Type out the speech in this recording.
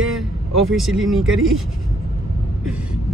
Officially नहीं करी।